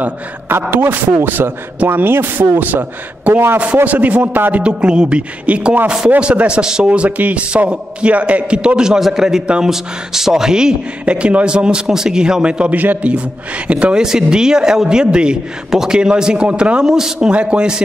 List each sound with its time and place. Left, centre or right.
0.5 s a man's voice: right
3.3 s a man's voice: right
4.6 s a man's voice: right
6.9 s a man's voice: right
12.7 s a man's voice: right
14.0 s speech: centre
16.8 s speech: centre
17.3 s a man's voice: right